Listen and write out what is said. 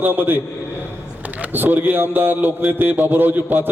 मध्ये स्वर्गीय आमदार लोकनेते बाबुरावजी पाचरणे.